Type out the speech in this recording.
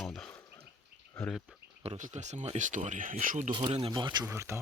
Гриб росте. Така сама історія. Ішов до гори, не бачу, вертав.